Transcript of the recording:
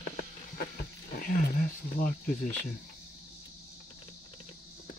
Yeah, that's the lock position.